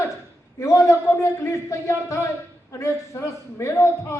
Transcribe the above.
એવા લોકોનું એક લિસ્ટ તૈયાર થાય અને એક સરસ મેળો થાય.